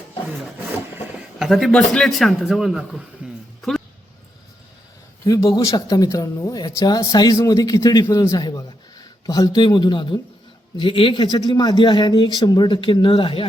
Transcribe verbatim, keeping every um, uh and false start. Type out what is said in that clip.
आता ते बसलेत शांत, जवळ दाखव. फुल. तुम्ही बघू शकता मित्रांनो, याच्या साईजमध्ये किती डिफरन्स आहे बघा. तो हलतोय मधून अधून. म्हणजे एक ह्याच्यातली मादी आहे आणि एक शंभर टक्के नर आहे.